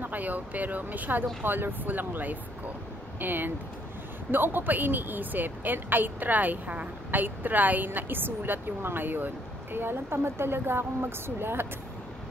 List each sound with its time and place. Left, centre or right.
0.0 s a woman's voice: right